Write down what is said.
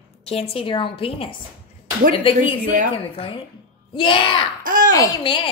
Can't see their own penis. If they Wouldn't it creep you out? can't see it, can they clean it? Yeah. Oh. Amen.